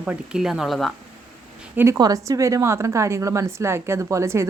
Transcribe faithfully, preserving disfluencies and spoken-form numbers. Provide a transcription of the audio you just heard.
പഠിക്കില്ല എന്നുള്ളതാണ്. ഇനി കുറച്ച് പേര് മാത്രം കാര്യങ്ങൾ മനസ്സിലാക്കി അതുപോലെ ചെയ്ത്.